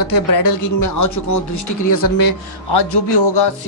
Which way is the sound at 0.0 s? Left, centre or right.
Left.